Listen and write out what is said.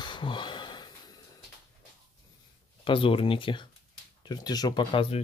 Фу. Позорники. Черти что показывают.